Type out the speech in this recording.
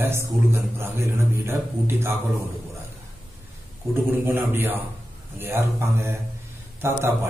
ஸ்கூலுக்கு அனுப்புகிறாங்க, இல்லைன்னா வீடை பூட்டி தாக்கோல கொண்டு போகிறாங்க. கூட்டு குடும்பம்னா அப்படியா? அங்கே யார் இருப்பாங்க? தாத்தா பாட்டி.